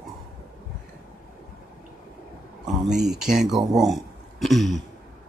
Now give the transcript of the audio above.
I mean, you can't go wrong.